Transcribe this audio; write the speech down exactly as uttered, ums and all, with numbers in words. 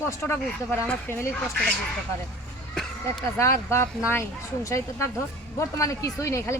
কষ্টটা বুঝতে পারে, আমার ফ্যামিলির কষ্টটা বুঝতে পারে। একটা যার বাপ নাই সংসারে তো তার ধর বর্তমানে কিছুই নেই, খালি।